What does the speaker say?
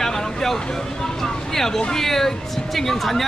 嘛拢钓鱼。你若无去正经餐厅。